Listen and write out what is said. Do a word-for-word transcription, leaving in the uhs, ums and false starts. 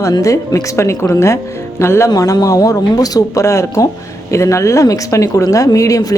வந்து மிக்ஸ் பண்ணி கொடுங்க. நல்லா மணமாகவும் ரொம்ப சூப்பராக இருக்கும். இதை நல்லா மிக்ஸ் பண்ணி கொடுங்க. மீடியம்.